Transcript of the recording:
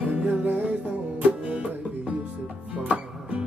When your legs don't work like they used to before.